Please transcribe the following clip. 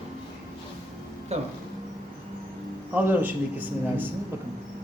Tamam. Alıyorum şimdi ikisinin enerjisini. Bakın.